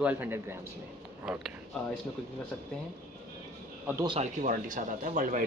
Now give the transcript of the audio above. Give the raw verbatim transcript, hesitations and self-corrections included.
Twelve hundred grams में। Okay. इसमें cooking कर सकते हैं और दो साल की वारंटी के साथ आता है वर्ल्ड वाइड।